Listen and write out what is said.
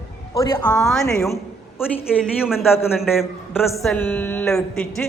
ഒരു ആനയും ഒരു എലിയും എന്താക്കുന്നുണ്ട്? ഡ്രസ്സെല്ലാം ഇട്ടിട്ട്.